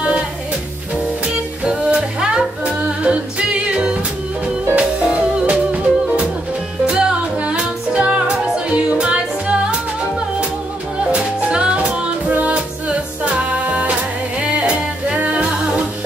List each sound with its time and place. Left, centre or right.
1.2 s music: right
11.1 s music: right